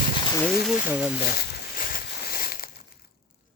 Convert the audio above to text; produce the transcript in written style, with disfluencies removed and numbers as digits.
어이구, 잘 간다.